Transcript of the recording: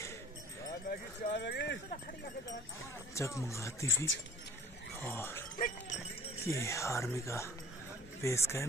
जगमगाती हुई और ये आर्मी का बेस कैंप।